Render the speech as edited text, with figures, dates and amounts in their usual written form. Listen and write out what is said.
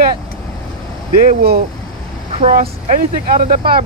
Yet they will cross anything out of the Bible.